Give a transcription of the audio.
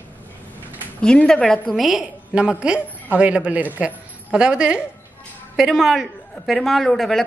இந்த விளக்குமே நமக்கு அவைலபிள் இருக்குது. அதாவது பெருமாளோட விளக்கு.